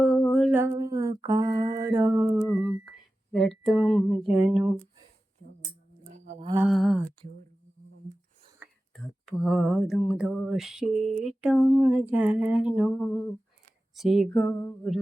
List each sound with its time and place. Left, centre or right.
0.0 s mantra: centre
6.1 s livestock: right
6.6 s mantra: centre
9.2 s mantra: centre